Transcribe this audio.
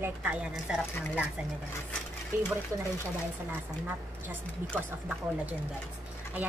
Electa, ayan, ang sarap ng lasa niya, guys. Favorite ko na rin siya dahil sa lasa, not just because of the collagen, guys. Ayan.